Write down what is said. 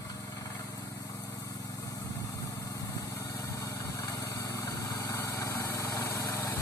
(no speech)